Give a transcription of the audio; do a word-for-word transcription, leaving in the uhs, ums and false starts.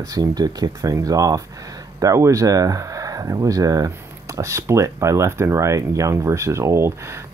Seemed to kick things off. That was a that was a, a split by left and right and young versus old.